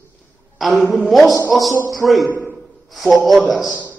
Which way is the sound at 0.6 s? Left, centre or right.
Centre.